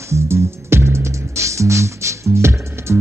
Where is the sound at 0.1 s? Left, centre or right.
Right.